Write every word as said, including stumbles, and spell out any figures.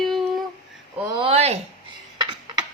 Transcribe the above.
โอ้ย